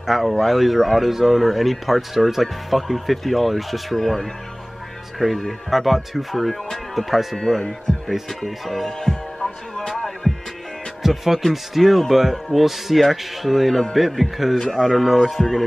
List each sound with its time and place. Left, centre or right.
0.0 s speech: centre
7.9 s music: left
8.3 s speech: centre
10.3 s music: centre
11.0 s speech: centre